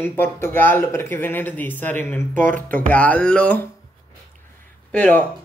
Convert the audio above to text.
In Portogallo, perché venerdì saremo in Portogallo. Però.